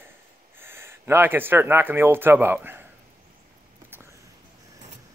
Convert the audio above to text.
Now I can start knocking the old tub out.